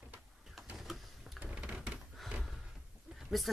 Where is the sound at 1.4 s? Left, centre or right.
Right.